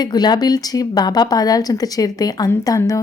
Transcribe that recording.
గులాబీలు బాబా పాదాల చెంత చేరితే అంత అందం.